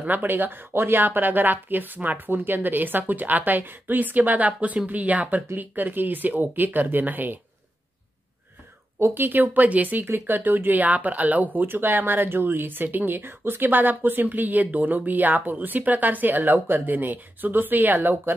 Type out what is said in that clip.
करना पड़ेगा। और यहाँ पर अगर आपके स्मार्टफोन के अंदर ऐसा कुछ आता है तो इसके बाद आपको सिंपली यहाँ पर क्लिक करके इसे ओके कर देना है। ओके के ऊपर जैसे ही क्लिक करते हो जो यहाँ पर अलाउ हो चुका है हमारा जो सेटिंग है, उसके बाद आपको सिंपली ये दोनों भी यहाँ पर उसी प्रकार से अलाउ कर देने हैं। सो दोस्तों ये अलाउ कर